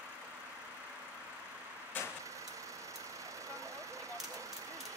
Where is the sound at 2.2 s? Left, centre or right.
Right.